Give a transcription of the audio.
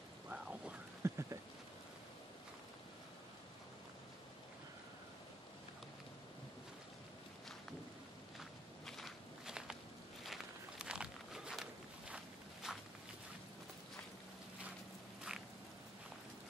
Wow.